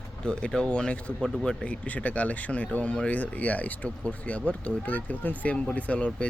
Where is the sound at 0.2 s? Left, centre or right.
Centre.